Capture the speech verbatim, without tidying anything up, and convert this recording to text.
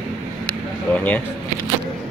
Bawahnya.